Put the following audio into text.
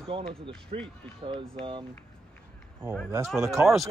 Going onto the street because Oh, that's where the cars.